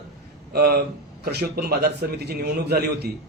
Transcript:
कृषी उत्पन्न बाजार समितीची निवडणूक झाली होती.